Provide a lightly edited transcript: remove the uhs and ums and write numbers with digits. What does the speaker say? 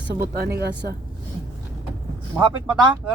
Sabot anig asa. Mahapit pa ta.